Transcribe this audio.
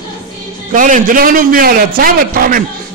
Կարեն, դրանով մի արա, ցավը տանեմ։